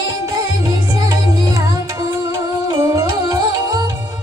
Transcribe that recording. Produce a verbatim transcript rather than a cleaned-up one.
દર્શન આપો.